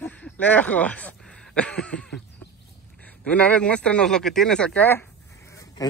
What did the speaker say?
Lejos. De una vez muéstranos lo que tienes acá.